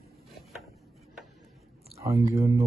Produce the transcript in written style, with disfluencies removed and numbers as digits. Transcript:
Hangi yönde?